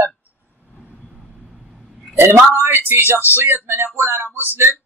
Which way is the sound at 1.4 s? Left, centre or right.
Centre.